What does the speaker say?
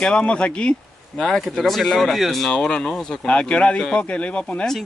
¿Qué vamos aquí? Nada, que toca poner la hora. En la hora, ¿no? O sea, con ¿A qué hora dijo que le iba a poner?